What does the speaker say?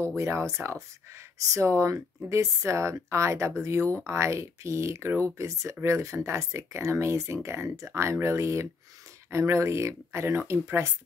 With ourselves. So this IWIP group is really fantastic and amazing, and I'm really, I don't know, impressed.